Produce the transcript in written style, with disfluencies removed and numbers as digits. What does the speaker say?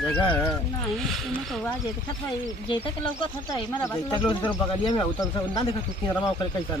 जगह है। नहीं, इमे तो आवाज देखत है, जैता के लौकत है तो मेरा बात। जैता के लोग तेरे बगलिया में उतन से ना देखा तू किनारा ओकर कैसा।